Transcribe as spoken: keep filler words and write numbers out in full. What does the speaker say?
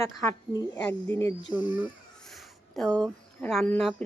খাটনি একদিনের জন্য। তো রান্না।